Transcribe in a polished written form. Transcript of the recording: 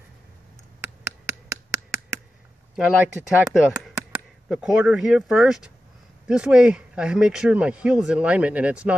I like to tack the quarter here first. This way I make sure my heel is in alignment and it's not.